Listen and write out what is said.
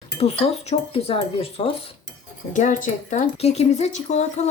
Bu sos çok güzel bir sos. Gerçekten kekimize çikolatalı.